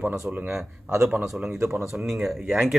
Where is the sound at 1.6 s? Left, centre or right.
Right.